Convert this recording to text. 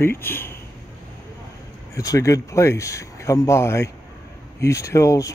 It's a good place. Come by Easthills